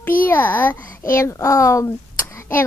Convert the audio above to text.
Beer and.